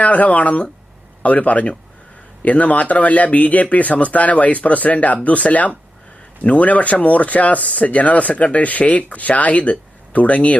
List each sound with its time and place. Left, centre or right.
0.0 s speech: left